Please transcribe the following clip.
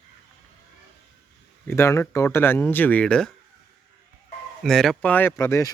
ഇതാണ് ടോട്ടൽ 5 വീട്. നിരപ്പായ പ്രദേശം.